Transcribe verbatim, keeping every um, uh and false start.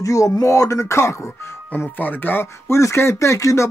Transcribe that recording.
You are more than a conqueror, um, Father God. We just can't thank you enough.